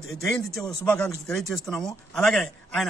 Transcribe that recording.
జయంతి శుభాకాంక్షలు తెలియజేస్తున్నాము. అలాగే ఆయన.